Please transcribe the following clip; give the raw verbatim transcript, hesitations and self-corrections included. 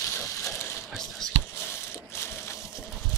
Ahí está, sí.